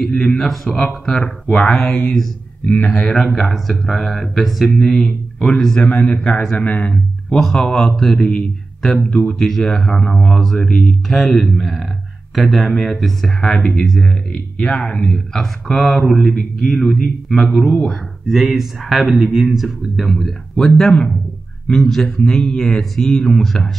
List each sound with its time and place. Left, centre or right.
0.0 s speech: centre
5.8 s speech: centre